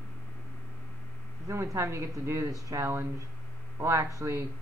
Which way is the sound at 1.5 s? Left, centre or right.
Right.